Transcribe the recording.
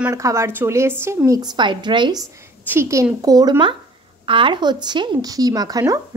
আমার খাবার চলে এসছে, mix fried rice, chicken korma আর হচ্ছে ঘি মাখানো।